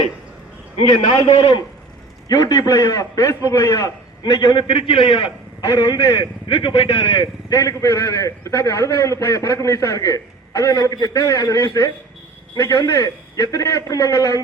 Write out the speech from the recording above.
இங்க நாள்தோறும் யூடியூப்லயும் பேஸ்புக்லயும் இன்னைக்கு வந்து திருச்சியிலையும் அவர் வந்து இதுக்கு போயிட்டாரு, ஜெயிலுக்கு போயிடுறாரு. அதுதான் வந்து பறக்கும் நியூஸா இருக்கு. அது நமக்கு தேவை அந்த நியூஸ். இன்னைக்கு வந்து எத்தனையோ குடும்பங்கள்ல வந்து.